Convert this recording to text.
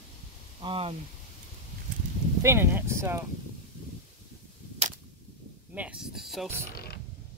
Thinning it, so missed. So.